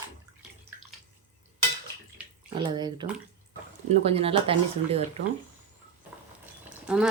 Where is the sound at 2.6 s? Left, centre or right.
Centre.